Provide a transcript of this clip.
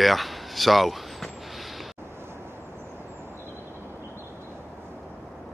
Yeah, so.